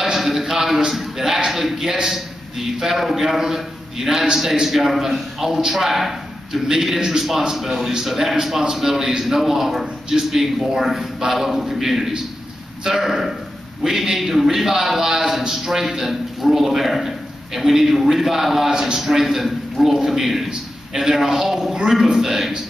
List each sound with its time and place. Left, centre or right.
0.0 s a sound: centre
2.0 s a man's voice: centre
18.7 s a man's voice: centre
18.9 s a man's voice: centre